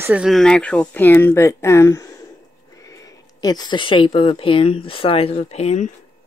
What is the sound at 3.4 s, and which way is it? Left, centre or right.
Speech, centre.